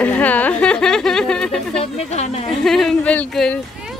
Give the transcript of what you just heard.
हाँ। सब में खाना है। बिल्कुल।